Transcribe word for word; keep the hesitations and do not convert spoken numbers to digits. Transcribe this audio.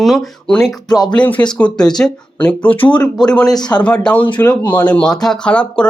অনেক problem face করতে হয়েছে, মানে প্রচুর পরিমাণে সার্ভার ডাউন ছিল, মানে মাথা খারাপ করা।